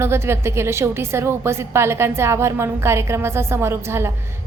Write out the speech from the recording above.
मनोगत व्यक्त केलं. शेवटी सर्व उपस्थित पालकांचे आभार मानून कार्यक्रमाचा समारोप झाला.